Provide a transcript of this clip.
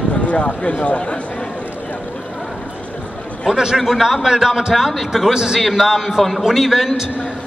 Ja, genau. Wunderschönen guten Abend, meine Damen und Herren. Ich begrüße Sie im Namen von Univent.